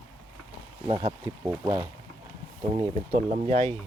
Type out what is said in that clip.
นะครับ ที่ปลูกไว้ ตรงนี้เป็นต้นลำไย